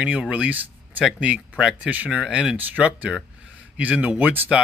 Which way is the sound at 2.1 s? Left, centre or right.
Centre.